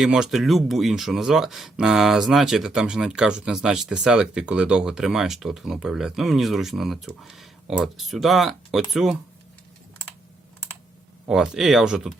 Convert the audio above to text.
Можете любу іншу назначити, там ще навіть кажуть назначити селекти, коли довго тримаєш, то от воно появляється. Ну, мені зручно на цю. От, сюди, оцю. От, і я вже тут.